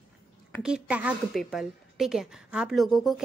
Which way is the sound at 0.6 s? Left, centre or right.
Centre.